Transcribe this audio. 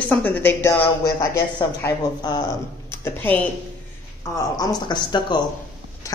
Something that they've done with, I guess, some type of the paint, almost like a stucco.